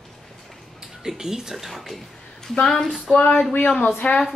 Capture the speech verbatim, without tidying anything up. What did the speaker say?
The geese are talking. Bomb Squad, we almost halfway.